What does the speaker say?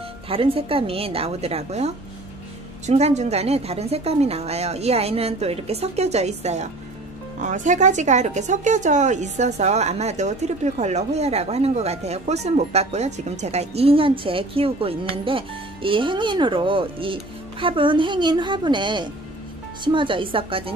다른 색감이 나오더라고요. 중간중간에 다른 색감이 나와요. 이 아이는 또 이렇게 섞여져 있어요. 세 가지가 이렇게 섞여져 있어서 아마도 트리플 컬러 호야라고 하는 것 같아요. 꽃은 못 봤고요. 지금 제가 2년째 키우고 있는데 이 행인으로 이 화분, 행인 화분에 심어져 있었거든요.